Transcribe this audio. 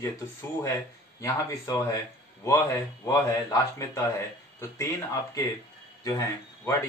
तो सु है, यहाँ भी स है, व है, व है, लास्ट में त है, तो तीन आपके जो हैं वर्ड।